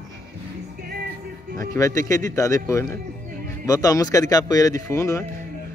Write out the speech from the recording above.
Aqui vai ter que editar depois, né? Botar uma música de capoeira de fundo, né?